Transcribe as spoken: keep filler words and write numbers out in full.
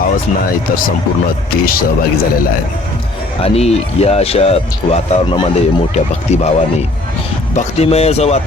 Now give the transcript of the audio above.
गावच नाही तर संपूर्ण देश सहभागी झालेला आहे. आणि या अशा वातावरणामध्ये मोठ्या भक्तिभावाने, भक्तिमय असं वातावरण.